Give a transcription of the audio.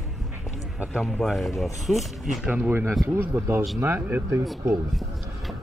Атамбаева в суд, и конвойная служба должна это исполнить.